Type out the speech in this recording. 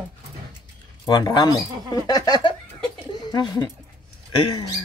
Juan Ramos.